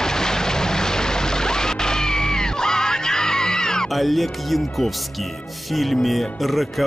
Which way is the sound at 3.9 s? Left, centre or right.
Centre.